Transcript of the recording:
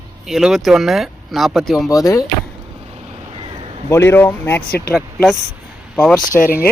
7149 Bolero maxi truck plus power steering.